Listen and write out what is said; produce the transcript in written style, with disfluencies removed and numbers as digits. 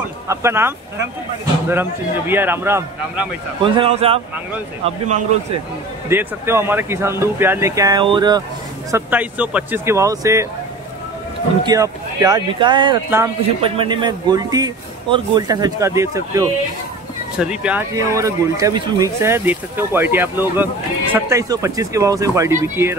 आपका नाम? धर्मचंद भैया राम राम। राम राम भाई साहब। कौन से गांव से आप? मांगरोल से। आप भी मांगरोल से। देख सकते हो हमारे किसान दो प्याज लेके आए हैं और 2725 के भाव से उनके आप प्याज बिका है रतलाम कृषि उपज मंडी में। गोल्टी और गोल्टा सच का देख सकते हो, छर्री प्याज है और गोल्टा भी इसमें मिक्स है। देख सकते हो क्वालिटी आप लोग। 2725 के भाव से क्वालिटी बिकी है।